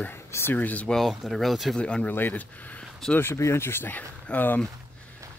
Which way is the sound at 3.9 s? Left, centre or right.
Left.